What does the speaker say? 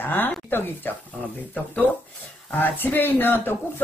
밀떡 있죠. 밀떡도 집에 있는 또 꾹.